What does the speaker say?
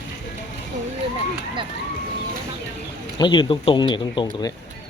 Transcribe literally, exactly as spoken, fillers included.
หนูยืนแบบแบบอย่างเงี้ยได้ปะ ไม่ยืนตรงๆเนี่ยตรงๆตรงเนี้ย